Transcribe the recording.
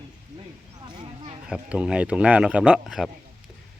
ครับตรงไฮตรงหน้าเนาะครับเนาะครับ